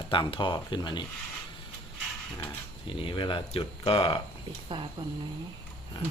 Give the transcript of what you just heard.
ตามท่อขึ้นมานี่ ทีนี้เวลาจุดก็ ปิดฝาก่อนไหม